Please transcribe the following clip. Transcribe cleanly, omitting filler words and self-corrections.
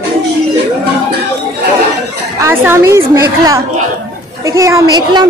Assamese मेखला, देखिए यहाँ मेखला।